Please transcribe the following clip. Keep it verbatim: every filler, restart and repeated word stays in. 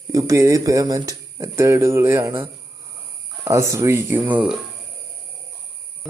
U P I payment മെത്തേഡുകളെയാണ് ആശ്രയിക്കുന്നത്.